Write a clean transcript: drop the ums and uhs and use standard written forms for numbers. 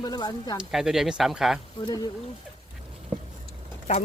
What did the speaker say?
เบิดแล้วบ่อาจารย์ ไก่ตัวเดียวมีสามขา โอ้เดี๋ยวนี้อู้